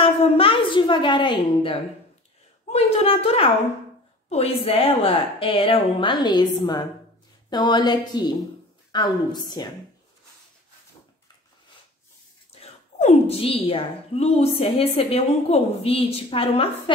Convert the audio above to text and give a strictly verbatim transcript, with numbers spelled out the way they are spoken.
Mais devagar ainda. Muito natural, pois ela era uma lesma. Então, olha aqui a Lúcia. Um dia, Lúcia recebeu um convite para uma festa.